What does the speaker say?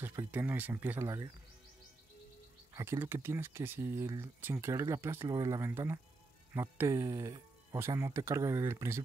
Especteno y se empieza a laguear. Aquí lo que tienes es que si sin querer le aplastas lo de la ventana, no te, o sea, no te carga desde el principio.